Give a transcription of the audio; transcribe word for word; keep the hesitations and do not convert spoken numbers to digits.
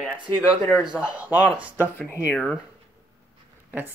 Yeah, see though, there's a lot of stuff in here. That's